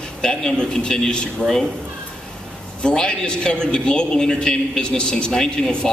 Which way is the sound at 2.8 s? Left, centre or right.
Centre.